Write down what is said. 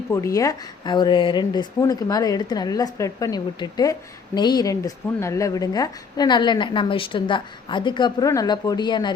பொடியை ஒரு 2 ஸ்பூனுக்கு மேலே எடுத்து நல்லா ஸ்ப்ரெட் பண்ணி விட்டுட்டு நெய் 2 ஸ்பூன் நல்லா விடுங்க. இல்லை நல்லெண்ணெய் நம்ம இஷ்டம்தான். அதுக்கப்புறம் நல்லா பொடியாக.